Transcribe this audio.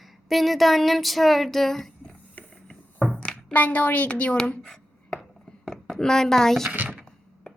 Beni de annem çağırdı. Ben de oraya gidiyorum. Bay bay.